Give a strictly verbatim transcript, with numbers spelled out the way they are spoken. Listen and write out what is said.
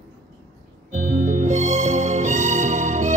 (no speech)